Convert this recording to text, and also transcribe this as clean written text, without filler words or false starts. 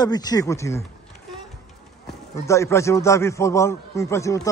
David, ce e cu tine? Da, îi place lui David fotbal? Cum îi place lui?